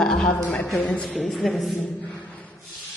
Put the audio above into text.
I have in my parents' place. Let me see.